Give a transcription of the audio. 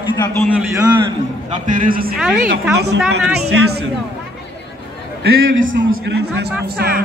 Aqui da Dona Liane, da Tereza Siqueira, da Fundação Padre Cícero. Eles são os grandes responsáveis.